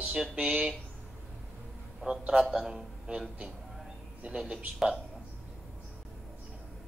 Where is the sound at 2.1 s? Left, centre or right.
Centre.